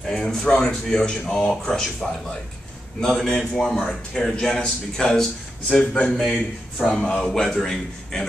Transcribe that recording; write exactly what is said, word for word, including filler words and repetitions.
And thrown into the ocean all crushified like. Another name for them are Terrigenous because they've been made from uh, weathering and